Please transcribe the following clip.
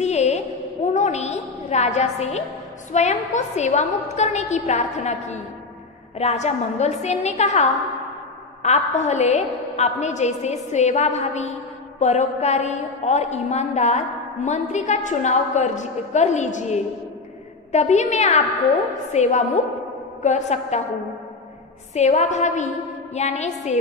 इसलिए उन्होंने राजा से स्वयं को सेवा मुक्त करने की प्रार्थना की। राजा मंगलसेन ने कहा, आप पहले अपने जैसे सेवाभावी, परोपकारी और ईमानदार मंत्री का चुनाव कर लीजिए, तभी मैं आपको सेवा मुक्त कर सकता हूँ। सेवाभावी यानी।